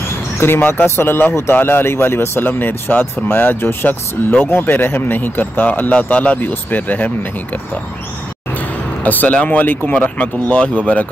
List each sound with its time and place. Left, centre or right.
0.4 s speech: left
0.8 s speech: left
6.4 s speech: left
8.5 s speech: left